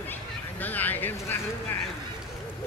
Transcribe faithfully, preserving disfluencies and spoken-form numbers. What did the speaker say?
អញដឹងឯងហ៊ានប្រាស់រឿងឯង។